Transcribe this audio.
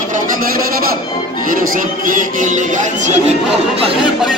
Provocando ahí va. Mire usted qué elegancia, qué.